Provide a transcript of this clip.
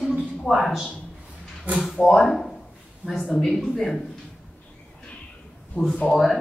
Que coage por fora, mas também por dentro. Por fora.